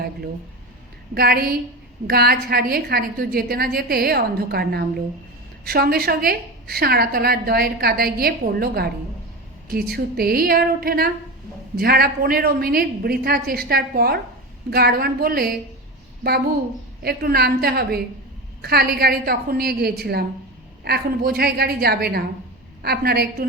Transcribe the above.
লাগলো। গাড়ি গা ছাড়িয়ে খানিক দূর যেতে না যেতে অন্ধকার নামলো। সঙ্গে সঙ্গে সাঁড়াতলার দয়ের কাদায় গিয়ে পড়ল গাড়ি। কিছুতেই আর ওঠে না। ঝাড়া 15 মিনিট বৃথা চেষ্টার পর গাড়োয়ান বললে, বাবু একটু নামতে হবে, খালি গাড়ি তখন নিয়ে গিয়েছিলাম, এখন বোঝাই গাড়ি যাবে না, আপনারা একটু।